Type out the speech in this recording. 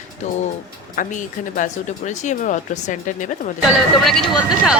তো আমি এখানে বাসে উঠে পড়েছি, এবার অটো স্ট্যান্ডটা নেবে তোমাদের। চলো, তোমরা কিছু বলতে চাও?